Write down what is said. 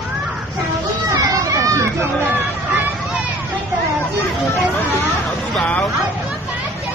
小一、小二的请就位。那个记子开始。小珠宝。